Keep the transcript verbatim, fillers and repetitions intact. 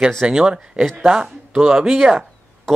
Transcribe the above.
Que el Señor está todavía.